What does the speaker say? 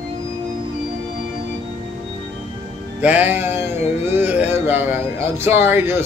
I'm sorry, just